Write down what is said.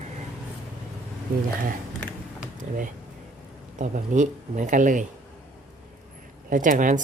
นี่นะคะ เห็นไหม ต่อแบบนี้เหมือนกันเลย แล้วจากนั้น